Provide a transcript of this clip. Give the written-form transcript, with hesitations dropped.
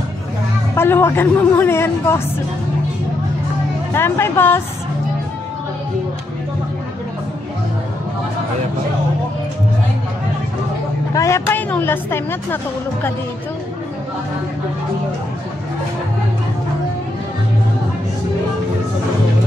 Paluwagan mo muna yan, boss. Bye, boss. Kaya pa. Kaya pa yun, nung last time nga natulog ka dito.